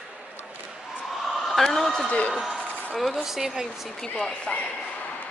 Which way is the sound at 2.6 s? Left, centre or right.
Left.